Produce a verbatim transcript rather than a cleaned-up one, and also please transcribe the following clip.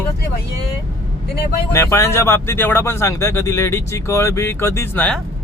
कसले भाई ते नेपाळी. नेपाळ्यांच्या बाबतीत एवढा पण सांगताय, कधी लेडीजची कळ बी कधीच नाही हा.